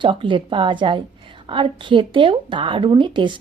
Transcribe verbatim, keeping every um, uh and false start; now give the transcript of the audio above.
Chocolate পাওয়া যায়, আর খেতেও দারুণই টেস্ট।